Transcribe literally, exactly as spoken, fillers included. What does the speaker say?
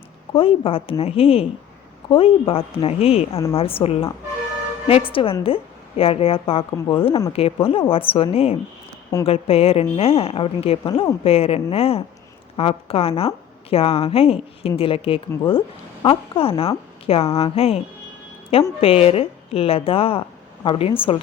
कोई बात नहीं, कोई बात नहीं, அந்த மாதிரி சொல்லலாம். நெக்ஸ்ட்டு வந்து யாரையாவது பார்க்கும்போது நம்ம கேட்போம்ல, What's your name? உங்கள் பெயர் என்ன அப்படின்னு கேட்போம்ல. உன் பெயர் என்ன? आपका नाम क्या है? ஹிந்தியில் கேட்கும்போது आपका नाम क्या है? என் பேர் லதா அப்படின்னு சொல்கிற.